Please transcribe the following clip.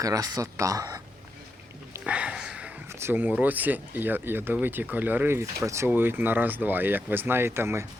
Красота. В цьому році ядовиті кольори відпрацьовують на раз-два. І, як ви знаєте, ми